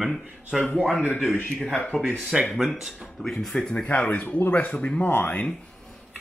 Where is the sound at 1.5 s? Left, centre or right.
Centre.